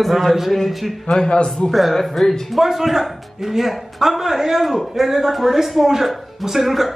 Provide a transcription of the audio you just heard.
Ai, gente. Ai, azul. Pera. É verde. Bob Esponja, ele é amarelo. Ele é da cor da esponja. Você nunca...